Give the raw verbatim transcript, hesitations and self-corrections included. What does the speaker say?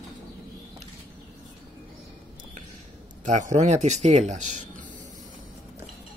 Τα χρόνια της θύελλας.